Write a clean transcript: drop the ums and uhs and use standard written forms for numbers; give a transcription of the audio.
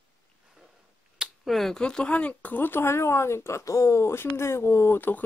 그래, 그것도 하려고 하니까 또 힘들고, 또.